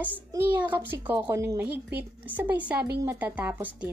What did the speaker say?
Niyakap si Coco ng mahigpit, sabay sabing matatapos din.